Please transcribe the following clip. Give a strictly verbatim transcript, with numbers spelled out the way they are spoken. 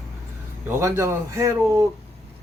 여간장은 회로.